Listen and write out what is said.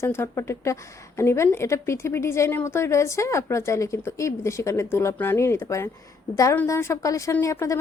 ঝটপট একটা নেবেন। এটা পৃথিবী ডিজাইনের মতোই রয়েছে। আপনারা চাইলে কিন্তু এই বিদেশি কানের দুল আপনারা নিয়ে নিতে পারেন। দারুণ দারুণ সব কালেকশন নিয়ে আপনাদের।